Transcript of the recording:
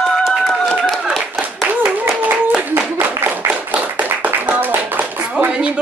Spojení.